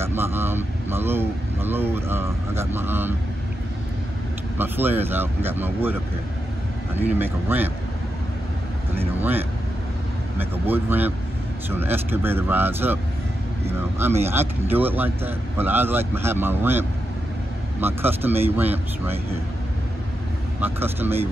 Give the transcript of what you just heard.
Got my load. I got my flares out and got my wood up here. I need to make a ramp. I need a ramp. Make a wood ramp so the excavator rides up. You know, I mean, I can do it like that, but I like to have my ramp, my custom-made ramps right here. My custom-made.